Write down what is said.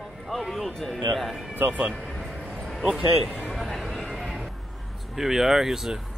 Oh, we all do, yeah. It's all fun. Okay. So here we are. Here's a